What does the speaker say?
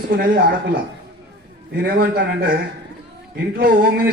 చేసుకునేది ఆడపిల్ల. నేనేమంటానంటే ఇంట్లో హోమ్.